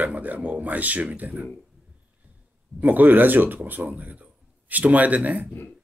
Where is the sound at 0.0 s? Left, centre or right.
Right.